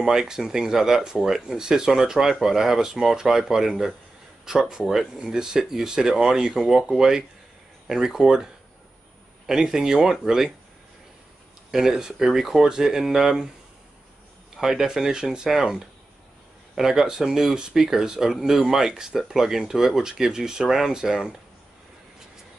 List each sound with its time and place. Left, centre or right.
0.0 s speech: centre
9.5 s speech: centre
11.7 s speech: centre
14.6 s speech: centre